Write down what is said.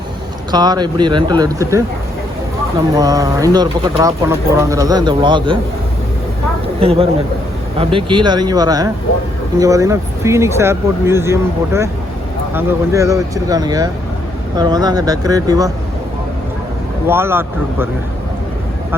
காரை எப்படி ரெண்டல் எடுத்துகிட்டு நம்ம இன்னொரு பக்கம் ட்ராப் பண்ண போகிறோங்கிறது தான் இந்த விலாகு. இங்கே பாருங்கள், அப்படியே கீழே இறங்கி வரேன். இங்கே பார்த்தீங்கன்னா Phoenix airport museum போட்டு அங்கே கொஞ்சம் ஏதோ வச்சுருக்கானுங்க. அப்புறம் வந்து அங்கே டெக்கரேட்டிவாக வால் ஆர்ட் இருக்கு பாருங்கள்.